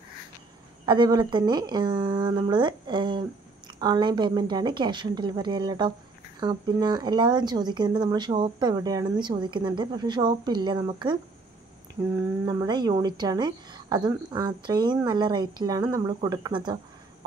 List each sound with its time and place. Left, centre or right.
0.8 s a woman's voice: centre